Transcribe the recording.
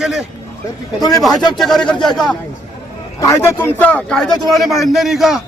गेले? तुम्ही भाजपचे कार्यकर्ते आहे का? कायदा तुमचा, कायदा तुम्हाला मान्य नाही का?